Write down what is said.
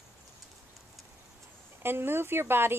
And move your body.